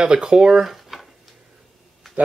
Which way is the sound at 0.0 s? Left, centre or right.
Right.